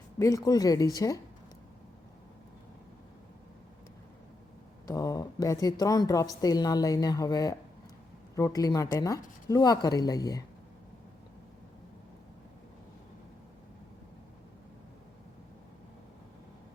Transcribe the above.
બિલકુલ રેડી છે. તો 2થી 3 ડ્રોપ્સ તેલના લઈને હવે રોટલી માટેના લુવા કરી લઈએ.